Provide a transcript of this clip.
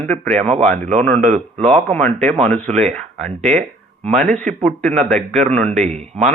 ప్రేమ వానిలో నుండదు. లోకమంటే మనుషులే. అంటే మనిషి పుట్టిన దగ్గర నుండి మన